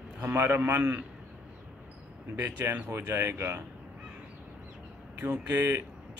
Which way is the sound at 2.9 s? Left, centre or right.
Right.